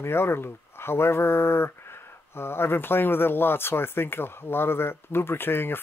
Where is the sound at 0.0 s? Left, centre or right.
Left.